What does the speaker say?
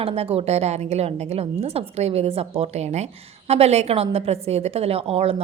കാണുന്ന കൂട്ടുകാരാരെങ്കിലും ഉണ്ടെങ്കിൽ ഒന്ന് സബ്സ്ക്രൈബ് ചെയ്ത് സപ്പോർട്ട് ചെയ്യണേ. ആ ബെല്ലൈക്കൺ ഒന്ന് പ്രസ് ചെയ്തിട്ട് അതിൽ ഓൾ എന്ന